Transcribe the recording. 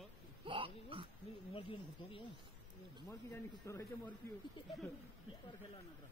Murky जाने खुट्टो रहेछ, मर्कियो।